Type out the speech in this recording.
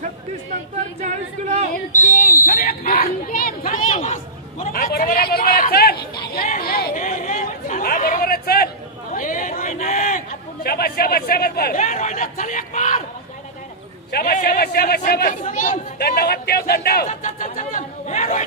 36 नंतर 40 किलो. हा बरोबर आहे, बरोबर आहे, चल. हा बरोबर आहे, चल. शाबास शाबास शाबास, बस. शाबास शाबास शाबास शाबास. दंडावत ठेव, दंडाव.